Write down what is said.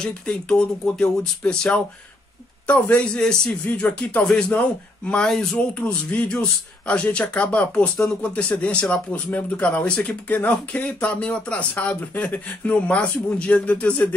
Gente tem todo um conteúdo especial. Talvez esse vídeo aqui, talvez não, mas outros vídeos a gente acaba postando com antecedência lá para os membros do canal. Esse aqui, por que não? Porque tá meio atrasado, né? No máximo um dia de antecedência.